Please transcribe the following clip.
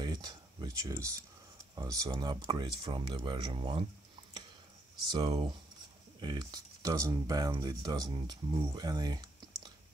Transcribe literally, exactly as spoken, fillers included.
Which is also an upgrade from the version one. So it doesn't bend, it doesn't move any.